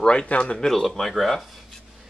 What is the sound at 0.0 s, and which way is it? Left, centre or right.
Speech, left.